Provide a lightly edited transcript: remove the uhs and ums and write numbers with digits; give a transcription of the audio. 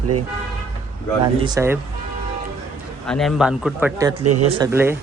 आपले गांधी साहेब आणि आम्ही बाणकोट पट्ट्यातले हे सगळे.